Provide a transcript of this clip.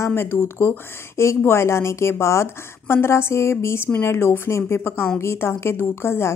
मैं दूध को एक बॉयल आने के बाद 15 से 20 minute low flame पे पकाऊंगी ताकि दूध का।